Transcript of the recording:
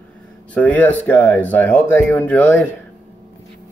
So yes, guys, I hope that you enjoyed.